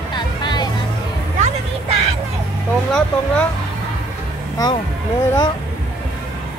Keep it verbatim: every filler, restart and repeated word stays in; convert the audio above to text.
ตัดป้ายนะ แล้วหนึ่งอีสานเลย ตรงแล้วตรงแล้ว เอาเลยแล้ว